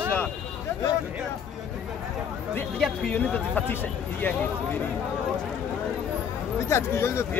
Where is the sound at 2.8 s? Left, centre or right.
Centre.